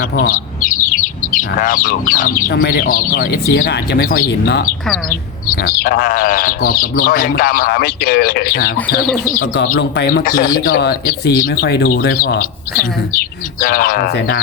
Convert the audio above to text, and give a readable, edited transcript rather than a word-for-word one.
ครับพ่อ ครับลูก ครับถ้าไม่ได้ออกก็ FC ก็อาจจะไม่ค่อยเห็นเนาะ ค่ะ ครับ อ่า ประกอบกับลงไป ก็ยังตามหาไม่เจอเลย ครับครับประกอบลงไปเมื่อกี้ก็ FC ไม่ค่อยดูด้วยพ่อ ค่ะ อ่า เสียดาย